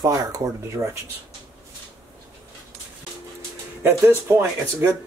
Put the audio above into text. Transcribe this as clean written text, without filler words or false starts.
Fire according to the directions. At this point, it's a good